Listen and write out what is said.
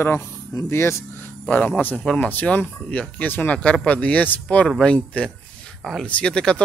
010 para más información. Y aquí es una carpa 10 por 20 al 714.